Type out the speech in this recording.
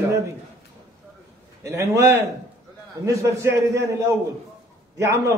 النبي. العنوان بالنسبة لسعر دي الأول دي عامله.